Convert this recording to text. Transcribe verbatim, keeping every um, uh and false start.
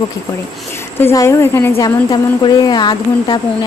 কী করে? তো যাই হোক, এখানে যেমন তেমন করে আধ ঘন্টা পৌনে।